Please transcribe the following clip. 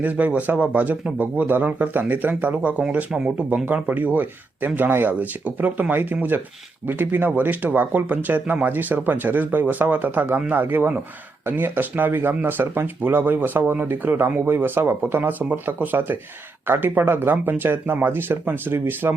દિનેશભાઈ વસાવા ભાજપનો ભગવો ધારણ કરતા નેત્રંગ તાલુકા કોંગ્રેસમાં મોટું ભંગાણ પડ્યું હોય તેમ જણાઈ આવે છે. ઉપરોક્ત માહિતી મુજબ બીટીપીના વરિષ્ઠ વાકોલ પંચાયતના માજી સરપંચ હરેશભાઈ વસાવા તથા ગામના આગેવાનો અન્ય અસનાવી ગામના સરપંચ ભોલાભાઈ વસાવાનો દીકરો રામુભાઈ વસાવા પોતાના સમર્થકો સાથે કાટીપાડા ગ્રામ પંચાયતના માજી સરપંચ શ્રી વિશ્રામ.